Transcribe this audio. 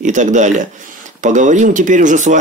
И так далее. Поговорим теперь уже с вами.